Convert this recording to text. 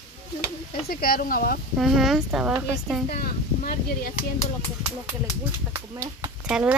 Se quedaron abajo. Ajá, hasta abajo están. Está Marjorie haciendo lo que le gusta comer. Saluda.